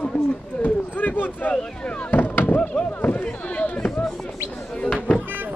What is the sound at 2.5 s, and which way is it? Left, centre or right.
Speech, left.